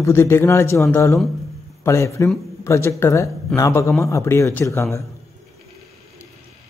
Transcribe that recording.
புது டெக்னாலஜி வந்தாலும் பழைய ஃபிலிம் ப்ரொஜெக்டரை ஞாபகமாக அப்படியே வச்சுருக்காங்க.